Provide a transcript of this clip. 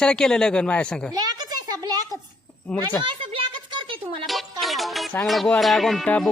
कशाला केलं लग्न माझ्या संग? ब्लॅकच आहे सा, ब्लॅकच. मग आणि असं ब्लॅकच करते तुम्हाला बुक्का लावून. चांगला गोरा गोमटा.